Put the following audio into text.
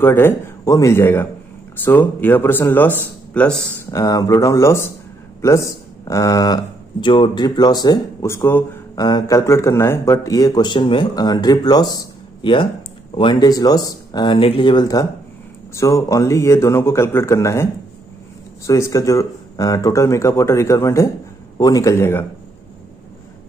है वो मिल जाएगा। So evaporation loss plus blowdown loss plus जो ड्रिप लॉस है उसको कैलकुलेट करना है, बट ये क्वेश्चन में ड्रिप लॉस या windage loss negligible था, सो ओनली ये दोनों को कैलकुलेट करना है। सो इसका जो total makeup water requirement है वो निकल जाएगा।